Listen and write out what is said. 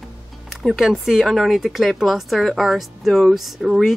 You can see underneath the clay plaster are those